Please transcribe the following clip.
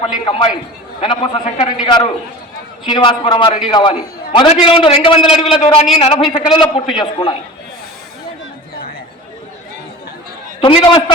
Combine వెనపూస Shankar Reddy గారు Srinivasapuram ready కావాలి. మొదటి రౌండ్ 200 అడుగుల దూరాన్ని 40 సెకండ్లలో పూర్తి చేసుకున్నాయి. 9వ.